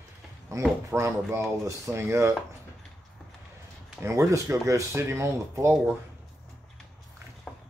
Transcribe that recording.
I'm gonna primer ball this thing up, and we're just gonna go sit him on the floor.